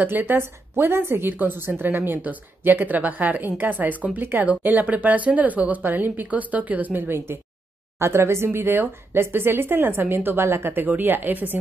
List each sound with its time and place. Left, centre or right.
0.0 s a woman's voice: right